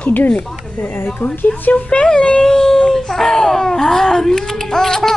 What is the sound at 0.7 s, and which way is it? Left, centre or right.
Speech, left.